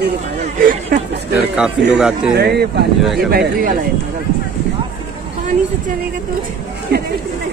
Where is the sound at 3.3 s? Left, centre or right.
Right.